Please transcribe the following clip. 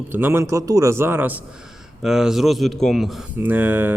Тобто номенклатура зараз з розвитком.